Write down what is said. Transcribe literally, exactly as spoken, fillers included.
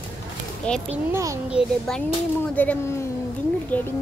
Okay, പിന്നെ എന്റെ ഒരു ബണ്ണി മോതിരം.